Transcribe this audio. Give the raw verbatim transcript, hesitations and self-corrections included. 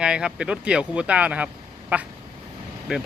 ไงครับ เป็นรถเกี่ยวคูโบต้านะครับไป เดิน